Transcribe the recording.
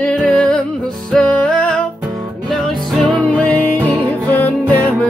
In the South, and now he's suing me for damage.